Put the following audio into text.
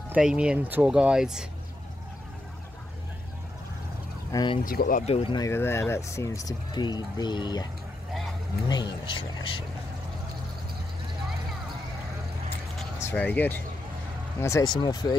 Damien, tour guides. And you've got that building over there, that seems to be the main attraction. It's very good. I'm going to take some more footage.